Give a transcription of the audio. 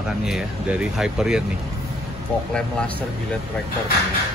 Ya dari Hyperion nih, fog lamp laser billet tractor nih.